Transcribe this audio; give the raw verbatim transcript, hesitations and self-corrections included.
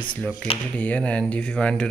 It's located here, and if you want to